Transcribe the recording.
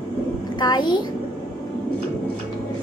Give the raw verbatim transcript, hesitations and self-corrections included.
Kai.